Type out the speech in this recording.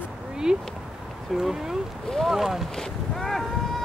3, 2, 1.